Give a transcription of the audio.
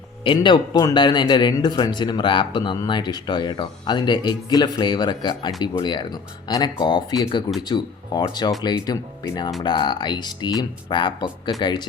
എന്റെ ഒപ്പം ഉണ്ടായിരുന്ന എന്റെ രണ്ട് ഫ്രണ്ട്സിനും റാപ്പ് നന്നായിട്ട് ഇഷ്ടമായി കേട്ടോ. അതിന്റെ എഗ്ഗിലെ ഫ്ലേവറൊക്കെ അടിപൊളിയായിരുന്നു. അങ്ങനെ കോഫിയൊക്കെ കുടിച്ചു, ഹോട്ട് ചോക്ലേറ്റും പിന്നെ നമ്മുടെ ഐസ് ടീയും റാപ്പൊക്കെ കഴിച്ച്.